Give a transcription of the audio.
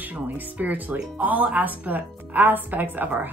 Emotionally, spiritually, all aspects of our